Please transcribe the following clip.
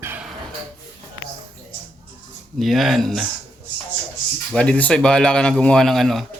Yan. Buddy Tisoy, bahala ka na gumawa ng ano.